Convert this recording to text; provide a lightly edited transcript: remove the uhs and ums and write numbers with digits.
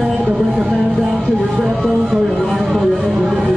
To break a man down to his bare bones for your life, for your English.